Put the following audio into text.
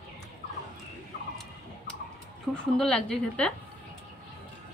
খুব সুন্দর লাগছে খেতে।